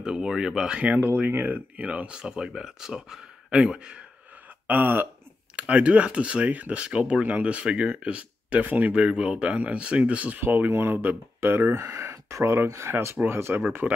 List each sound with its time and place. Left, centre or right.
0.0 s speech: centre
0.7 s speech: right
1.8 s speech: right
4.6 s speech: right
5.6 s speech: right
10.7 s speech: right
11.7 s speech: right
13.7 s speech: right